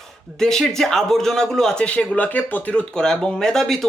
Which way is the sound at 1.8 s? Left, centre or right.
Left.